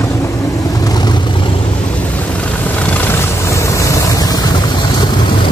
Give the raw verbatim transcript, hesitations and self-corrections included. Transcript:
(no speech)